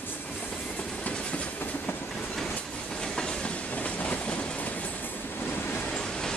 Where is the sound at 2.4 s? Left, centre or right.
Centre.